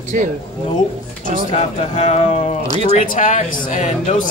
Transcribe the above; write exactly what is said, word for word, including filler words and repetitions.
Two. Nope. Just have to have three, three attacks and no.